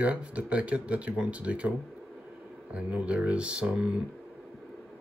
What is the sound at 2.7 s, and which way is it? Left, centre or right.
Speech, centre.